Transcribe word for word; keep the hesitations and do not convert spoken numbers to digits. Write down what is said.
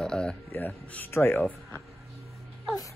Uh, yeah, straight off.